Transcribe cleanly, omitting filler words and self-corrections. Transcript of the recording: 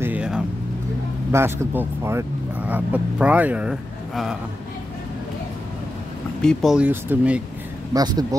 The basketball court, but prior, people used to make basketball.